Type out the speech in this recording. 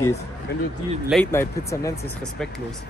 Wenn du die Late-Night-Pizza nennst, ist respektlos.